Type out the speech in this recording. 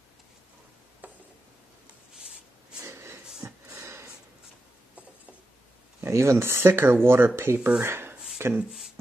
Even thicker water paper can